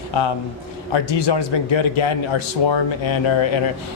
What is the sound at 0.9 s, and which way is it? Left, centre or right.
A man's voice, left.